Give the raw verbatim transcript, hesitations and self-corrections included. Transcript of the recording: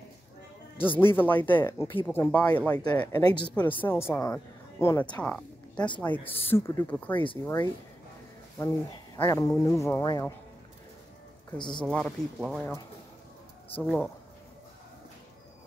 Just leave it like that, and people can buy it like that. And they just put a sell sign on the top. That's like super duper crazy, right? Let me, I gotta maneuver around 'cause there's a lot of people around. So look.